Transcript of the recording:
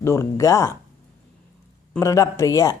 Durga. മൃഡപ്രിയ.